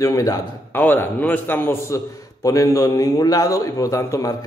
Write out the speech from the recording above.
De humedad. Ahora, no estamos poniendo en ningún lado y por lo tanto marca.